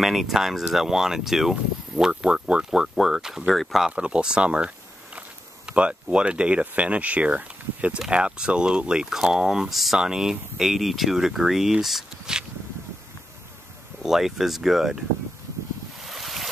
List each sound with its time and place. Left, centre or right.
0.0 s speech: centre
3.9 s speech: centre
14.0 s speech: centre
16.0 s waves: centre